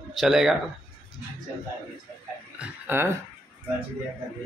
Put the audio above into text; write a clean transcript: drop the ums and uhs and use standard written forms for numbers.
चलेगा? हाँ।